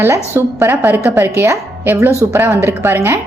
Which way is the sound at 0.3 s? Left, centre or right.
Right.